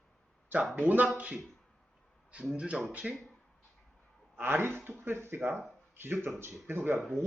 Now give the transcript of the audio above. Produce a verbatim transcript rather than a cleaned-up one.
자, monarchy, 군주 정치, aristocracy가 귀족 정치. 그래서 우리가.